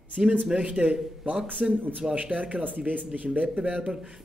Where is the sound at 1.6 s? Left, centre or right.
Right.